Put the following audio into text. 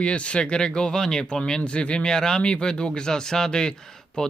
Segregowanie pomiędzy wymiarami według zasady.